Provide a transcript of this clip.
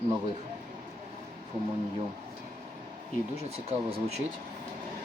Нових Fumo New. І дуже цікаво звучить.